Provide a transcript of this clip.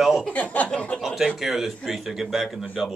I'll take care of this, Teresa. Get back in the double.